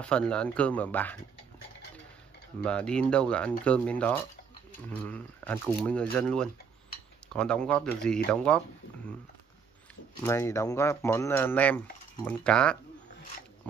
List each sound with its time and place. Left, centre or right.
0.0 s speech: centre
2.6 s speech: centre
10.2 s speech: centre